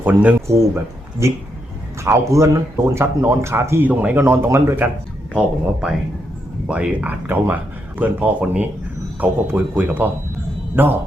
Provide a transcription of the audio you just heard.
คนนึงคู่แบบหยิกเท้าเพื่อนนั้นโดนซัดนอนคาที่ตรงไหนก็นอนตรงนั้นด้วยกัน พ่อผมก็ไปอัดเขามา เพื่อนพ่อคนนี้เขาก็คุยกับพ่อ ด้อ